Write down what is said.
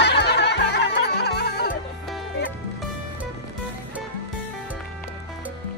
(no speech)